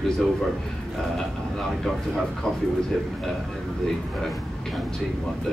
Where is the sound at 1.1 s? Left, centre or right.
Centre.